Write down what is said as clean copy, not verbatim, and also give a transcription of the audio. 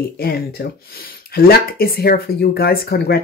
End. Luck is here for you guys. Congratulations.